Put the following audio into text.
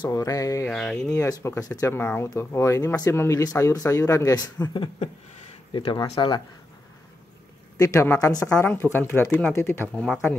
Sore ya ini ya, semoga saja mau tuh. Oh, ini masih memilih sayur-sayuran guys. Tidak masalah. Tidak makan sekarang bukan berarti nanti tidak mau makan.